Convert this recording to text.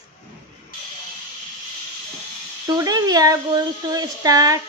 Today we are going to start